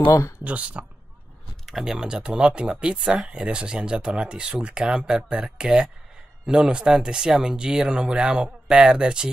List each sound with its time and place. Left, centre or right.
0.4 s speech: right
1.7 s speech: centre